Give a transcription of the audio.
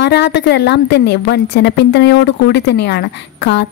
ആരാധകരെല്ലാം തന്നെ വൻ ജനപിന്തുണയോടുകൂടി തന്നെയാണ്.